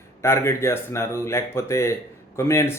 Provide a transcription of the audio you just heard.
Target చేస్తున్నారు, లేకపోతే కొమ్మినేని.